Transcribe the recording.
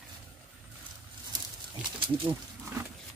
Ito.